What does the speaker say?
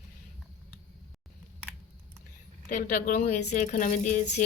তেলটা গরম হয়েছে, এখন আমি দিয়েছি।